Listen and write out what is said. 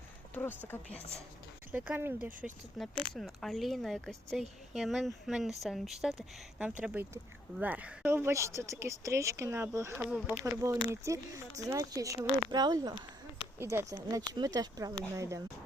Просто капець. Це камінь, де щось тут написано, Аліна якась цей. Ми не станемо читати, нам треба йти вверх. Якщо ви бачите такі стрічки або пофарбовані ці, то значить, що ви правильно йдете. Значить, ми теж правильно йдемо.